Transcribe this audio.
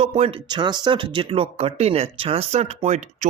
0.66 જેટલો ઘટીને 66.